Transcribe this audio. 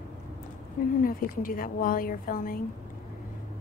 I don't know if you can do that while you're filming.